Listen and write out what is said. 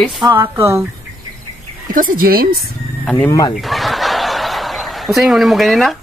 Oo, ako. Ikaw si James? Animal. Unsa ingon nimo ganina?